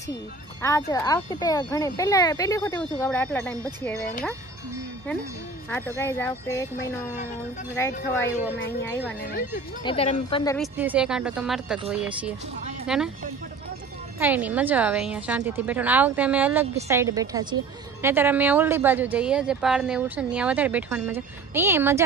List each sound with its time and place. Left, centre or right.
0.6 s speech: centre
5.7 s speech: centre
9.8 s speech: centre
10.6 s a woman's voice: centre
14.2 s a woman's voice: centre